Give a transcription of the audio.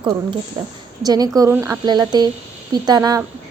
करून घेतलं, जेणेकरून आपल्याला ते पिताना.